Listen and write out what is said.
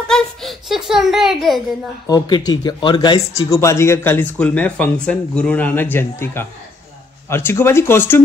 कल 600 दे देना। ओके ठीक है। और गाइस चीकू पाजी का कल स्कूल में फंक्शन गुरु नानक जयंती का, और चीकू पाजी कॉस्ट्यूम।